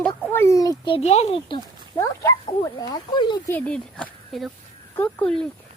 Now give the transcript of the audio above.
കൊള്ളിച്ചെടിയാണ് കേട്ടോ. നോക്കിയാ കുറെ കൊള്ളിച്ചെടി, ഇതൊക്കെ കൊള്ളി.